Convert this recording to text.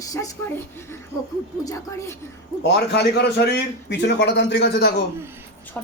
বিশ্বাস করে, ও খুব পূজা করে। ওর খালি করো শরীর। পিছনে কটা তান্ত্রিক আছে দেখো।